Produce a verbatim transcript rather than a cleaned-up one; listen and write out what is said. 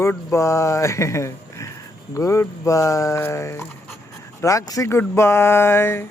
Good bye, good bye Roxy, good bye.